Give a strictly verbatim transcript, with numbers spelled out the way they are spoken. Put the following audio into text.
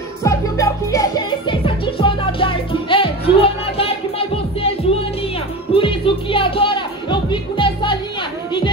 Só que o meu que é tem a essência de Joana D'Arc. É, Joana D'Arc, mas você é Joaninha. Por isso que agora eu fico nessa linha.